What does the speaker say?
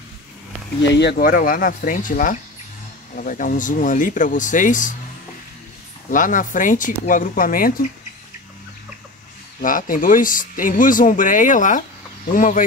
E aí agora lá na frente, lá, ela vai dar um zoom ali para vocês. Lá na frente o agrupamento. Lá tem duas ombreias lá. Uma vai